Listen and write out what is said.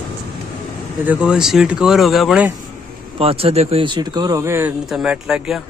ये देखो भाई सीट कवर हो गया अपने पाछे, देखो ये सीट कवर हो गया, नहीं तो मैट लग गया।